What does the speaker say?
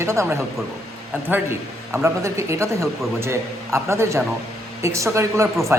সেটাতে আমরা হেল্প করবো। অ্যান্ড থার্ডলি, আমরা আপনাদেরকে এটাতে হেল্প করবো যে আপনাদের যেন extra curricular profile.